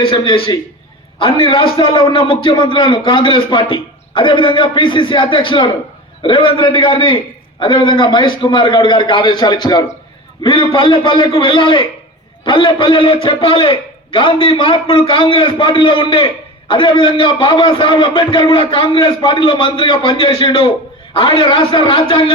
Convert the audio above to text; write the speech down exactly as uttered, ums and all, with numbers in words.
చేసి అన్ని రాష్ట్రాల్లో ఉన్న ముఖ్యమంత్రులను కాంగ్రెస్ పార్టీ, అదేవిధంగా పిసిసి అధ్యక్షులను రేవంత్ రెడ్డి గారిని, అదేవిధంగా మహేష్ కుమార్ గౌడ్ గారికి ఆదేశాలు ఇచ్చినారు. మీరు పల్లె పల్లెకు వెళ్ళాలి, పల్లె పల్లెలో చెప్పాలి, గాంధీ మహాత్ముడు కాంగ్రెస్ పార్టీలో ఉండే, అదేవిధంగా బాబాసాహెబ్ అంబేద్కర్ కూడా కాంగ్రెస్ పార్టీలో మంత్రిగా పనిచేసిండు. ఆయన రాష్ట్ర రాజ్యాంగ.